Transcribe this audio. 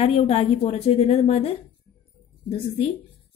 Out ஆகி போகிறச்சு இது என்னது மாதிரி? This is the